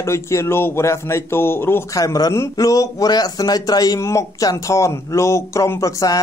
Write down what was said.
ដូចជាលោកវរៈសេនីយ៍ទោរស់ខេមរិន លោកវរៈសេនីយ៍ត្រីមុកចន្ទថន លោកក្រុមប្រឹក្សា។